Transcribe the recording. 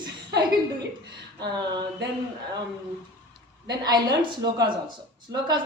I will do it. Then I learned slokas also. Slokas.